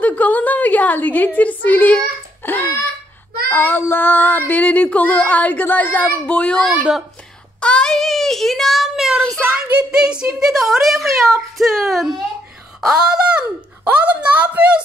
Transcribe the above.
Koluna mı geldi? Getir sileyim. Allah, Beren'in kolu arkadaşlar boyu oldu. Ay inanmıyorum, sen gittin şimdi de oraya mı yaptın? Oğlum, oğlum ne yapıyorsun?